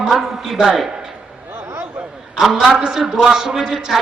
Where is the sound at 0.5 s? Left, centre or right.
Right.